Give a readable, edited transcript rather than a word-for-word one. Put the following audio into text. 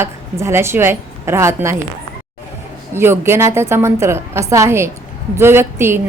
झाल्याशिवाय राहत नाही. योग्य नात्याचा मंत्र असा आहे, जो व्यक्ती.